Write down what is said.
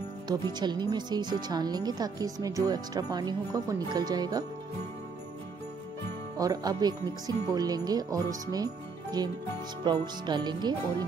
तो अभी छलनी में से इसे छान लेंगे ताकि इसमें जो एक्स्ट्रा पानी होगा वो निकल जाएगा। और अब एक मिक्सिंग बोल लेंगे और उसमें ये स्प्राउट्स डालेंगे और।